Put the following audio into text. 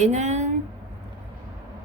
얘는.